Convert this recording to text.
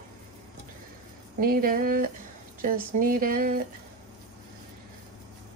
Knead it, just knead it.